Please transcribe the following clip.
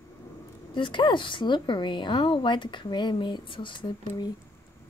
This is kind of slippery. I don't know why the creator made it so slippery.